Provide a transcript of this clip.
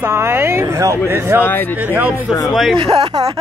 Side? It helps the flavor.